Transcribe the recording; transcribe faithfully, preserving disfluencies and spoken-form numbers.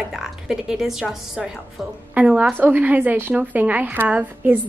Like that, but it is just so helpful. And the last organizational thing I have is